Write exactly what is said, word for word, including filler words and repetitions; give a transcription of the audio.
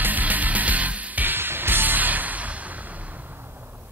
(no speech)